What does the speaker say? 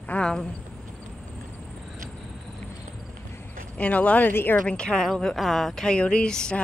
And a lot of the urban coyotes,